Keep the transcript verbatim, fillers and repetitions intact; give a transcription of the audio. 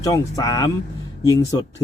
ช่อง สาม ยิงสด